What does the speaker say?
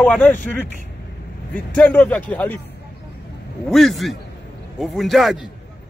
Anayeshiriki vitendo vya kihalifu, wizi, uvunjaji.